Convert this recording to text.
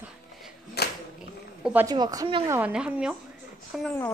마지막 한 명 남았네, 한 명. 한 명 남았.